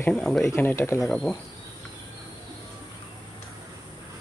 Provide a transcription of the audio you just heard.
দেখেন আমরা এখানে এটাকে লাগাবো।